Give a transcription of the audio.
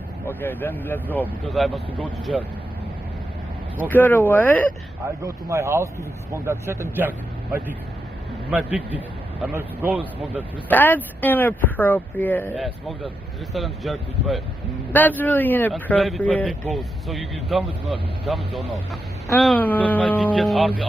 Okay, then let's go, because I must go to jerk. Smoke Go to what? I go to my house to smoke that shit and jerk my dick. My big dick. I must go and smoke that crystal. That's inappropriate. Yeah, smoke that crystal and jerk with my... That's really And play with my inappropriate. big balls. So you can come with me, come or not. I don't know. Because my dick gets hard.